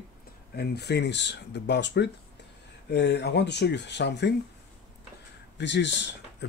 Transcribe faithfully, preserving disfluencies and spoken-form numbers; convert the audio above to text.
and finish the bowsprit, uh, I want to show you something. This is a